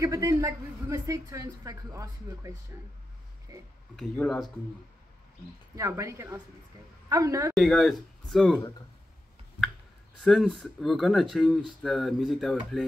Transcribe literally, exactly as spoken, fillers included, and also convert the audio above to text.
Okay, but then like we, we must take turns with like who asks who a question. Okay. Okay, you'll ask Google. Yeah, Bunny can ask me. Okay. I'm nervous. Okay, guys. So since we're gonna change the music that we play.